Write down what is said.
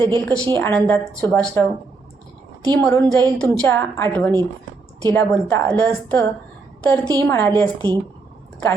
जगेल कशी आनंदात सुभाषराव? ती मरून जाईल तुमच्या आठवणीत. तिला बोलता आलं असतं तर ती म्हणाली असती. काही.